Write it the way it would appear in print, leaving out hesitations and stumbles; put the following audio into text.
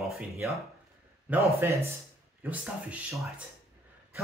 Off in here. No offense, your stuff is shite.